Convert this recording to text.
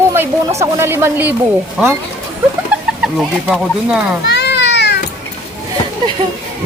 May bonus ako na 5,000. Ha? Lugi pa ako dun ah.